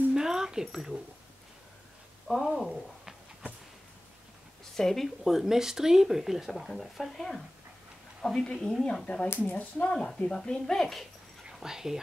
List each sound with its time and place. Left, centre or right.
0.1 s a sound: centre
2.2 s speech: centre
4.7 s speech: centre
9.0 s speech: left; by 11.1 s centre
11.4 s speech: centre